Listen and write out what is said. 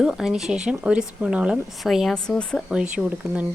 അതിനുശേഷം ഒരു സ്പൂണോളം സോയാ സോസ് ഒഴിച്ചു കൊടുക്കുന്നുണ്ട്.